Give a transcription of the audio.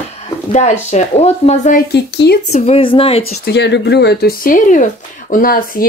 Дальше, от Мозаики Kids, вы знаете, что я люблю эту серию. У нас